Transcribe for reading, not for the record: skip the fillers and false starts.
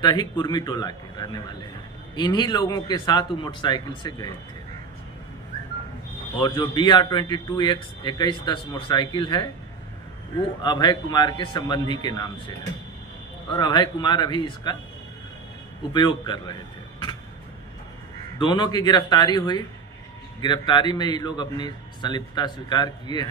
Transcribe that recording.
ही कुर्मी टोला के रहने वाले हैं। इन्हीं लोगों के साथ वो मोटरसाइकिल से गए थे। और जो BR 22X 2110 motorcycle है वो अभय कुमार के संबंधी के नाम से है और अभय कुमार अभी इसका उपयोग कर रहे थे। दोनों की गिरफ्तारी हुई। गिरफ्तारी में ये लोग अपनी संलिप्तता स्वीकार किए हैं।